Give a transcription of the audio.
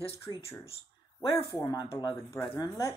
his creatures. Wherefore, my beloved brethren, let